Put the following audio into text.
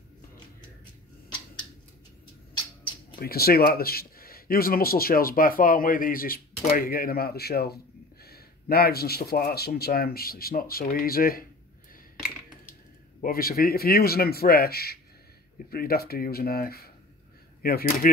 But you can see, like, using the mussel shells by far and away the easiest way of getting them out of the shell. Knives and stuff like that, sometimes it's not so easy. But obviously, if you're using them fresh, you'd have to use a knife. You know, if you